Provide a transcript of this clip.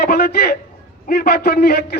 বলেছি, নির্বাচন নিয়ে একটি।